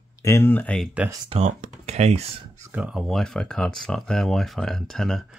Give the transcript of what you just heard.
In a desktop case. It's got a Wi-Fi card slot there, Wi-Fi antenna.